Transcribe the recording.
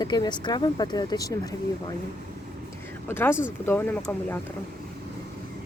Таким яскравим патріотичним гравіюванням. Одразу з вбудованим акумулятором.